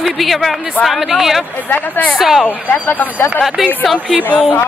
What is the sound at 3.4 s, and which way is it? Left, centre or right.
Speech, centre.